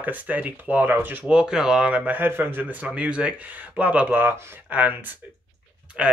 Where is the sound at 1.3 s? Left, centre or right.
Centre.